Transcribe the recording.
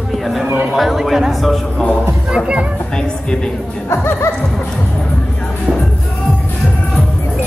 And then we'll all go in the social hall for Thanksgiving dinner.